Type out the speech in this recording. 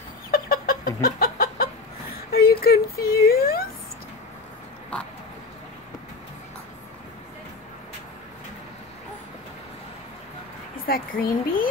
Are you confused? Is that green bean?